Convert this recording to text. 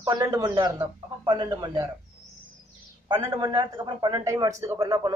12 மணி நேரம் தான். அப்போ 12 மணி நேரம். 12 மணி நேரத்துக்கு அப்புறம் 12 டைம் அடிச்சதுக்கு அப்புறம் என்ன பண்ணுவோம்?